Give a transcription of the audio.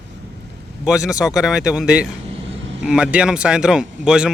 భోజన సౌకర్యం అయితే ఉంది. మధ్యాహ్నం సాయంత్రం భోజనం.